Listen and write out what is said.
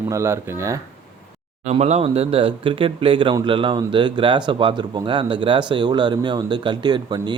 ரொம்ப நல்லா இருக்குங்க. நம்மலாம் வந்து இந்த கிரிக்கெட் ப்ளே கிரவுண்ட்லலாம் வந்து கிராஸை பார்த்துருப்போங்க. அந்த கிராஸை எவ்வளோ அருமையாக வந்து கல்டிவேட் பண்ணி.